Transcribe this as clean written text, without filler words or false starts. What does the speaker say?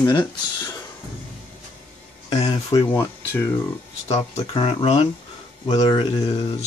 Minutes. And if we want to stop the current run, whether it is